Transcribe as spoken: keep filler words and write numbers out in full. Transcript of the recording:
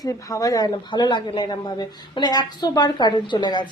ভাবা যায় না, ভালো লাগে না এরম ভাবে, মানে একশো বার কারেন্ট চলে গেছে।